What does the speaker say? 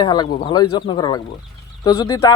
দেখা লাগবো, ভালোই যত্ন করা লাগবো। তো যদি তার।